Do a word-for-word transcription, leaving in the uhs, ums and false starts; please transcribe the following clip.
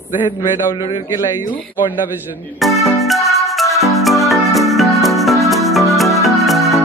Then मैं download करके लाई हूँ वांडा विजन।